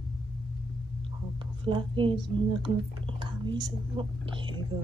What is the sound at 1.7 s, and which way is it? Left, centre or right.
Speech, centre.